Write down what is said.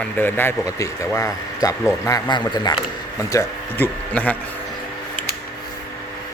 มันเดินได้ปกติ แต่ว่าจับโหลดมากมากมันจะหนัก มันจะหยุดนะฮะ